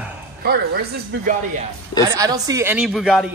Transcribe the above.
Carter, where's this Bugatti at? I don't see any Bugatti.